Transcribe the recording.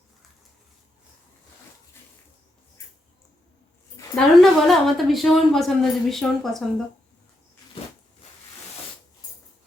দারুণ না বলো? আমার তো ভীষণ পছন্দ হয়েছে, ভীষণ পছন্দ।